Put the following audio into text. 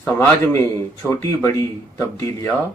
समाज में छोटी बड़ी तब्दीलियां।